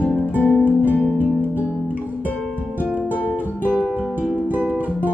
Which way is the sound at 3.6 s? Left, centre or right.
Right.